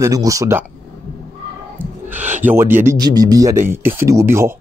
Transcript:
N'ani ngu so da. Yɛwɔ deɛ yɛde gye biribi yɛ dɛn ɛfiri obi hɔ.